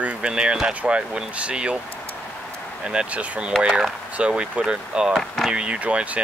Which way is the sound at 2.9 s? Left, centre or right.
Centre.